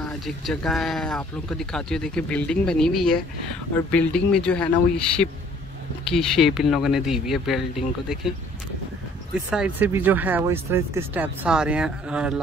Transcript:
आज एक जगह है, आप लोगों को दिखाती हूँ। देखिए बिल्डिंग बनी हुई है और बिल्डिंग में जो है ना वो ये शिप की शेप इन लोगों ने दी हुई है बिल्डिंग को। देखें इस साइड से भी जो है वो इस तरह इसके स्टेप्स आ रहे हैं।